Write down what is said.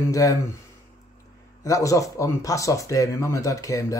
And that was off on pass-off day. My mum and dad came down.